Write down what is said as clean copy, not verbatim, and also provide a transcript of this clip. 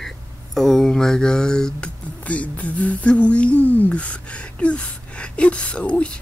Oh my god, the wings, just, it's so